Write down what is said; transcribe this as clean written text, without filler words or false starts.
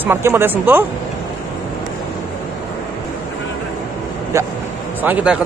Smartnya boleh sentuh. Ya, sekarang kita akan